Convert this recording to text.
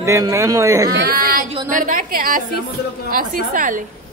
De Memo. Ah, yo no. ¿Verdad que así sale?